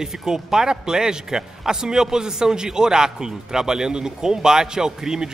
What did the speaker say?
E ficou paraplégica, assumiu a posição de oráculo, trabalhando no combate ao crime de